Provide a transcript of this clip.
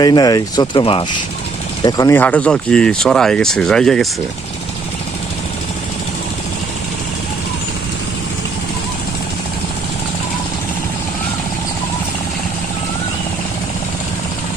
এই নাই চৈত্র মাস, এখনই হাটে জল কি চড়া হয়ে গেছে, জায়গা গেছে।